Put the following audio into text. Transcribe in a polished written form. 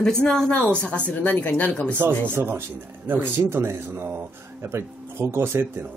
別の花を咲かせる何かになるかもしれない。そうそう、そうかもしれない。でもきちんとね、やっぱり方向性っていうのを。